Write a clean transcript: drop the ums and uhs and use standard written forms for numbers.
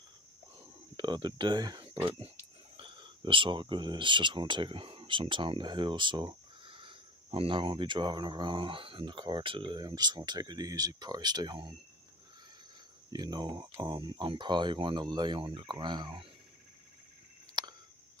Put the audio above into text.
The other day, but it's all good. It's just going to take some time to heal, so I'm not going to be driving around in the car today. I'm just going to take it easy, probably stay home. You know, I'm probably going to lay on the ground.